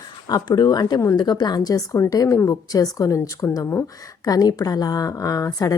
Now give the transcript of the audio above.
అప్పుడు అంటే ముందుగా ప్లాన్ చేసుకుంటే మేము బుక్ చేసుకొని ఉంచుకుందాము. కానీ ఇప్పుడు అలా సడన్.